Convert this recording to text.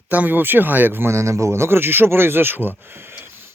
Там вообще гаєк в мене не було. Ну, короче, що произошло?